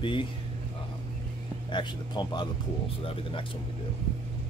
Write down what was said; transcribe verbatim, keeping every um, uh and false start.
Be um, actually the pump out of the pool, so that'll be the next one we do.